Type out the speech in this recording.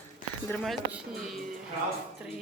Драматичні.